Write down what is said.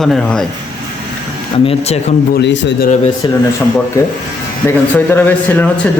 ধরনের হয়। আমি হচ্ছে এখন বলি সৌদি আরবের সেলুনের সম্পর্কে। দেখেন, সৌদি আরবের সেলুন হচ্ছে।